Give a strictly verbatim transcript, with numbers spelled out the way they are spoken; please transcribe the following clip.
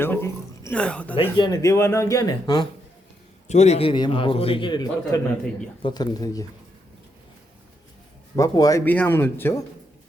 લઈ ગયા ને દેવા ના ગયા ને. હા, ચોરી કરી એમાં પૂરું થઈ હા, ચોરી કરી એટલે પથ્થર ના થઈ ગયા. પથ્થર થઈ ગયા. બાપુ, આ બિહામણું જ છે હો.